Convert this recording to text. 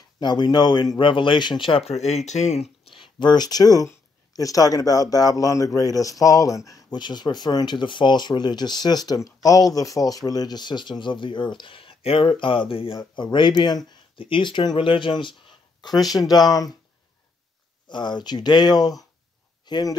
Now we know in Revelation chapter 18, verse 2, it's talking about Babylon the Great has fallen, which is referring to the false religious system, all the false religious systems of the earth, the Arabian, the Eastern religions, Christendom, Judeo, Hindu.